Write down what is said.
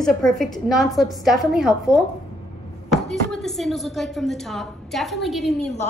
These are perfect. Non-slips, definitely helpful. These are what the sandals look like from the top. Definitely giving me